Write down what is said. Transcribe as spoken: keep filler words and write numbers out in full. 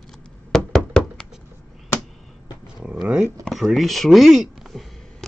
All right, pretty sweet.